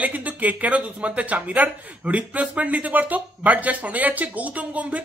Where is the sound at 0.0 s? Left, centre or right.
Right.